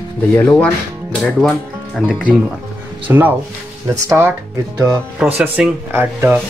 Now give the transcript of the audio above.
The yellow one, the red one, and the green one. So now let's start with the processing at the